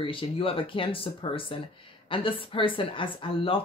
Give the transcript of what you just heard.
You have a Cancer person, and this person has a lot.